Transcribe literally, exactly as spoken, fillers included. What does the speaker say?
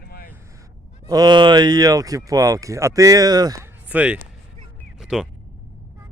Ой, елки-палки. А ти е, цей. Хто?